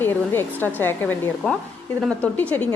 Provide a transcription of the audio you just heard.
எரு வந்து எக்ஸ்ட்ரா சேர்க்க வேண்டியிருக்கும். இது நம்ம தொட்டி செடிங்க.